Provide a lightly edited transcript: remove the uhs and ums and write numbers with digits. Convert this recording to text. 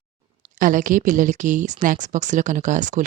అలాగే పిల్లలకి స్నాక్స్ బాక్స్లో కనుక స్కూల్.